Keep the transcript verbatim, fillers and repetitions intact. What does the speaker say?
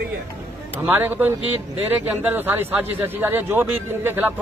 हमारे को तो इनकी डेरे के अंदर जो सारी साजिश रची जा रही है, जो भी इनके खिलाफ।